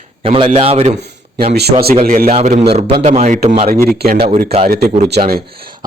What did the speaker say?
നമ്മളെല്ലാവരും, ഞാൻ വിശ്വാസികൾ എല്ലാവരും നിർബന്ധമായിട്ടും അറിഞ്ഞിരിക്കേണ്ട ഒരു കാര്യത്തെക്കുറിച്ചാണ്.